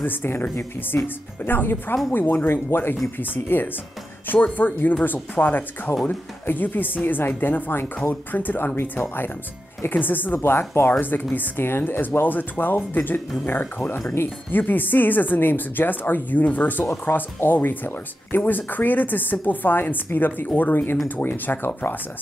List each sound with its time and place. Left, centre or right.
0.0 s speech: left
10.7 s speech: left
11.0 s speech: left
14.5 s speech: left